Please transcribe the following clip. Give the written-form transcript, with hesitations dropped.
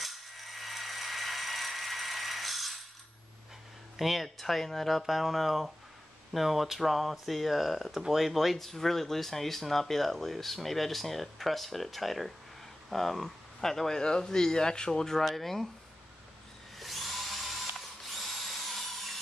I need to tighten that up. I don't know what's wrong with the blade. Blade's really loose and it used to not be that loose. Maybe I just need to press fit it tighter. Either way, though, the actual driving.